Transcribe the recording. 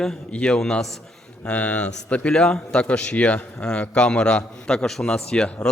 Є у нас стапеля, також є камера, також у нас є.